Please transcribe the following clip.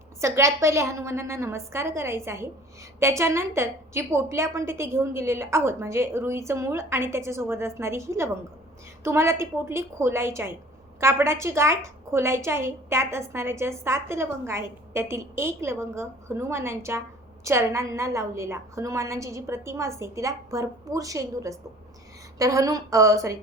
सगळ्यात पहिले हनुमानांना नमस्कार करायचा आहे. त्याच्यानंतर जी पोटली आपण तिथे घेऊन गेलेलो आहोत, म्हणजे रुईचं मूळ आणि त्याच्यासोबत असणारी ही लवंग, तुम्हाला ती पोटली खोलायची आहे, कापडाची गाठ खोलायची आहे. त्यात असणाऱ्या ज्या 7 लवंग आहेत त्यातील एक लवंग हनुमानांच्या चरणांना लावलेला, हनुमानांची जी प्रतिमा असते तिला भरपूर शेंदूर असतो, तर.